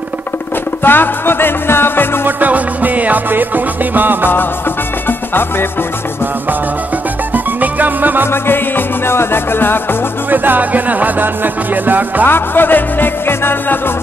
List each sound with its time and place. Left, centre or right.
0.8 s music: left
2.2 s music: right
5.0 s music: left
7.3 s music: right
8.3 s music: left
10.3 s music: right
12.3 s music: left